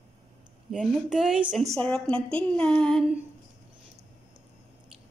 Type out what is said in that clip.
Yan o guys, ang sarap na tingnan.